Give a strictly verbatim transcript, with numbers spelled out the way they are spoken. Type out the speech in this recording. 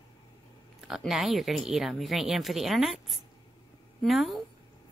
Oh, now you're gonna eat 'em. You're gonna eat 'em for the internet? No?